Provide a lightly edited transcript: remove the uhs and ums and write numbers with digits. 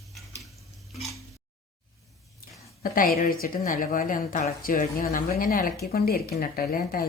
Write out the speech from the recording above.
അപ്പോൾ തൈരൊഴിച്ചിട്ട് നല്ലപോലെ ഒന്ന് തിളച്ച് കഴിഞ്ഞു. നമ്മളിങ്ങനെ ഇളക്കിക്കൊണ്ടിരിക്കണം കേട്ടോ, അല്ലെങ്കിൽ.